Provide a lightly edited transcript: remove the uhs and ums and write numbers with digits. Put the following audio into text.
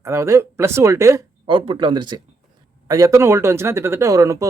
அதாவது plus volt அவுட்புட்டில் வந்துருச்சு. அது எத்தனை வோல்ட் வந்துச்சுன்னா கிட்டத்தட்ட ஒரு 30.